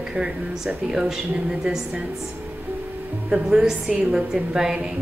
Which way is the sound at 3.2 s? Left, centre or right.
Centre.